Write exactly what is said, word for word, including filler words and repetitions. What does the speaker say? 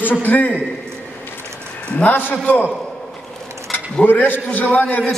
Кючуклии, нашето горещо желание.